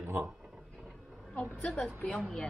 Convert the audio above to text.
哈。哦，这个不用腌。